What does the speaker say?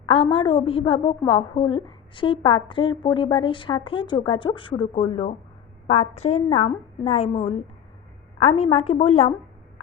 আমার অভিভাবক মহল সেই পাত্রের পরিবারের সাথে যোগাযোগ শুরু করলো। পাত্রের নাম নাইমুল। আমি মাকে বললাম,